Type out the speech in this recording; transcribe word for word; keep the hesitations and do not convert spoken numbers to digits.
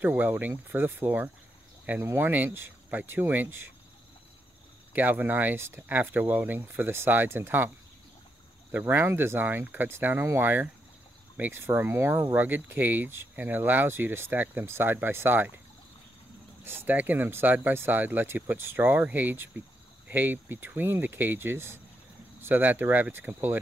Welding for the floor and one inch by two inch galvanized after welding for the sides and top. The round design cuts down on wire, makes for a more rugged cage, and allows you to stack them side by side. Stacking them side by side lets you put straw or hay, hay between the cages so that the rabbits can pull it.